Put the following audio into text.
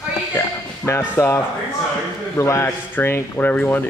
Yeah, mask off, relax, drink, whatever you want to do.